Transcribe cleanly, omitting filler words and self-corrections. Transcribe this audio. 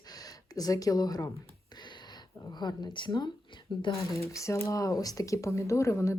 за кілограм. Гарна ціна. Далі взяла ось такі помідори, вони